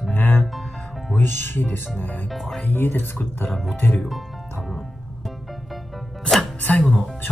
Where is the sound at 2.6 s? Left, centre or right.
Left.